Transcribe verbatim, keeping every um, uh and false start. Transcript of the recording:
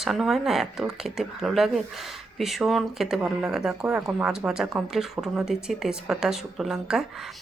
হয় না, এত খেতে ভালো লাগে, ভীষণ খেতে ভালো লাগে। দেখো এখন মাছ ভাজা কমপ্লিট, ফুটনো দিচ্ছি তেজপাতা, শুকনো লঙ্কা।